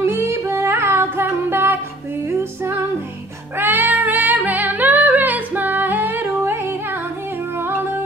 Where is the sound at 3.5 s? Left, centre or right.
Right.